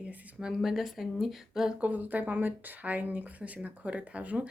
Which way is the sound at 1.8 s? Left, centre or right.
Right.